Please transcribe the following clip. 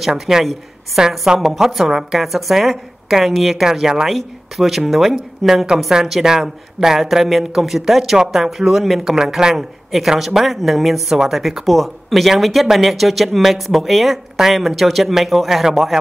ចាំថ្ងៃស័ក្តិសមបំផុតសម្រាប់ការសិក្សា ការងារការិយាល័យ ធ្វើជំនួញ និងកម្សាន្តជាដើម ដែលត្រូវមានកុំព្យូទ័រជាប់តាមខ្លួនមានកម្លាំងខ្លាំង អេក្រង់ច្បាស់ និងមានសុវត្ថិភាពខ្ពស់។ ម្យ៉ាងវិញទៀតបើអ្នកចូលចិត្ត MacBook Air តែមិនចូលចិត្ត macOS របស់